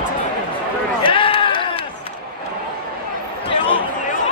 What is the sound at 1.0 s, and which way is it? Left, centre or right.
Run, centre.